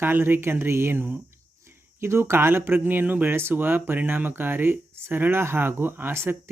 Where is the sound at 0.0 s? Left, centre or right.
Right.